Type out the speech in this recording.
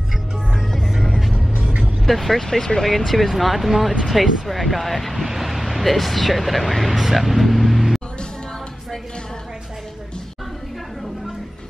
The first place we're going into is not at the mall, it's a place where I got this shirt that I'm wearing, so.